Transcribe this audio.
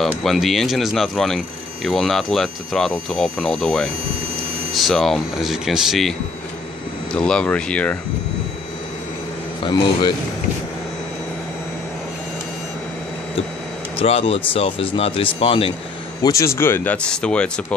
When the engine is not running, it will not let the throttle to open all the way. So as you can see, the lever here, if I move it, the throttle itself is not responding, which is good. That's the way it's supposed.